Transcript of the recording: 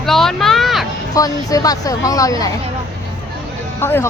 ร้อนมาก คนซื้อบัตรเสริมห้องเราอยู่ไหน ห้องอื่นเขา